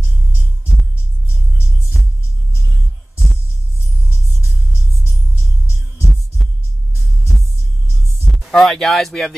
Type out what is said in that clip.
Alright guys, we have